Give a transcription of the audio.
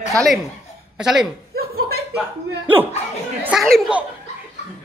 Salim. Salim. Loh, Salim kok.